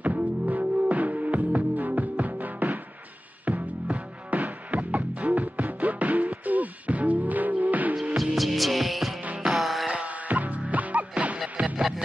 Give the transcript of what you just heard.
J R.